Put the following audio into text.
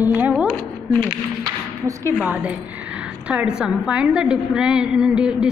है वो नो। उसके बाद है third sum, find the different।